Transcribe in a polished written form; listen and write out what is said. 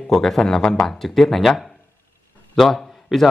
Của cái phần là văn bản trực tiếp này nhé. Rồi, bây giờ.